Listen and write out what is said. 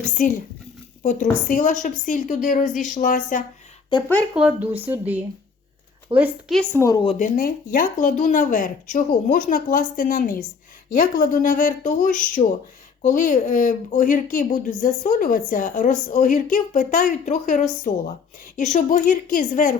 Сіль потрусила, щоб сіль туди розійшлася. Тепер кладу сюди листки смородини, я кладу наверх. Чого? Можна класти на низ. Я кладу наверх того, що коли огірки будуть засолюватися, огірки впитають трохи розсола. І щоб огірки зверху